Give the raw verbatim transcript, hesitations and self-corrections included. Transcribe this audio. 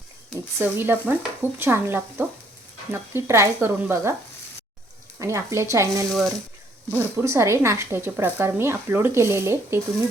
चवीला पण खूप छान लागतो. नक्की ट्राय करून बघा. आणि आपल्या चॅनलवर भरपूर सारे नाश्त्याचे प्रकार मी अपलोड केलेले, ते तुम्ही.